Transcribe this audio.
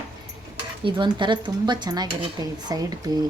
ಇದೊಂಥರ ತುಂಬ ಚೆನ್ನಾಗಿರುತ್ತೆ ಇದು ಸೈಡ್.